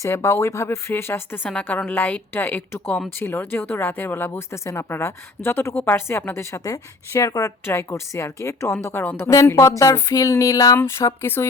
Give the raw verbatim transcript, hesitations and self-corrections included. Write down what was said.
বা ওইভাবে ফ্রেশ আসতেছে না, কারণ লাইটটা একটু কম ছিল, যেহেতু রাতের বেলা, বুঝতেছেন আপনারা। যতটুকু পারছি আপনাদের সাথে শেয়ার করার ট্রাই করছি আর কি। একটু অন্ধকার অন্ধকার। দেন পদ্মার ফিল নিলাম, সব কিছুই।